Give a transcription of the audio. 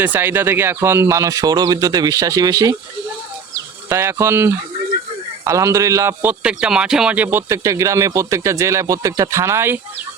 চাহিদা থেকে এখন মানুষ সৌরবিদ্যুতে বিশ্বাসী বেশি। তাই এখন আলহামদুলিল্লাহ প্রত্যেকটা মাঠে মাঠে, প্রত্যেকটা গ্রামে, প্রত্যেকটা জেলায়, প্রত্যেকটা থানায়।